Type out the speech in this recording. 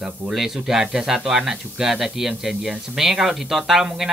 Boleh. Sudah ada satu anak juga tadi yang janjian. Sebenarnya kalau di total mungkin.